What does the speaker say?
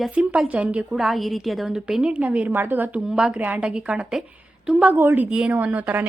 Simple ಚೈನ್ಗೆ ಕೂಡ ಈ ರೀತಿಯಾದ ಒಂದು ಪೆಂಡೆಂಟ್ನ ವೇರ್ ಮಾಡಿದಾಗ ತುಂಬ ಗ್ರ್ಯಾಂಡಾಗಿ ಕಾಣುತ್ತೆ. ತುಂಬ ಗೋಲ್ಡ್ ಇದೆಯೇನೋ ಅನ್ನೋ ಥರನೇ.